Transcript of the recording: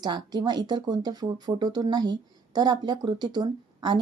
किंवा इतर कोणत्या फोटोतून नाही, तर आपल्या कृतीतून आणि.